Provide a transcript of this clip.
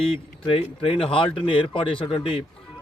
ఈ ట్రైన్ హాల్ట్ని ఏర్పాటు చేసినటువంటి.